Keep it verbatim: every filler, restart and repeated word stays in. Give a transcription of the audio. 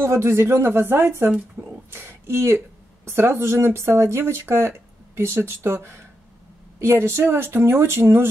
Поводу зеленого зайца. И сразу же написала девочка, пишет, что я решила, что мне очень нужен.